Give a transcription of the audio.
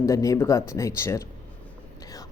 இந்த நேபுகாத்நேச்சர்.